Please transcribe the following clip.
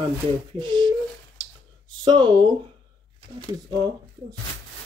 And the fish. So that is all. Just.